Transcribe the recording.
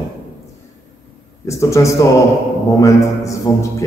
Jest to często moment zwątpienia.